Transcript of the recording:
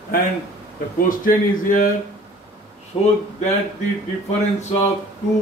And the question is here, show that the difference of two